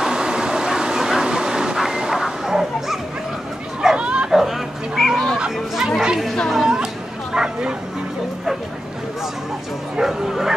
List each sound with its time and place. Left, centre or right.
0.0 s a sound: centre
1.2 s bow-wow: centre
3.8 s bow-wow: right
4.3 s fowl: centre
5.8 s chatter: centre
6.5 s a sound: centre
7.3 s bow-wow: centre
9.9 s bow-wow: centre